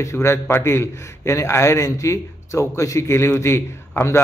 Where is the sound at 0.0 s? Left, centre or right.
Left.